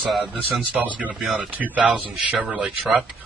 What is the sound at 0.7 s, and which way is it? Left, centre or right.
A man's voice, right.